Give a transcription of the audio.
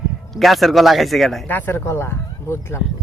গাছের কলা খাইছে কেডায়? গাছের কলা বুঝলাম।